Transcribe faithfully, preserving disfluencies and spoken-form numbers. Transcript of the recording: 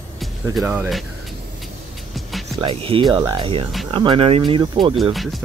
Look at all that. It's like hell out here. I might not even need a forklift this time.